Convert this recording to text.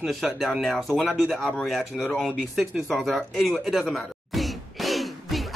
To shut down now. So when I do the album reaction, there'll only be 6 new songs that are, anyway, it doesn't matter. D-E-V.